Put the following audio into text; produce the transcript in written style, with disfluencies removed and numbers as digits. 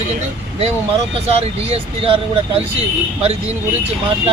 మేము మరొకసారి డిఎస్పీ గారిని కూడా కలిసి మరి దీని గురించి.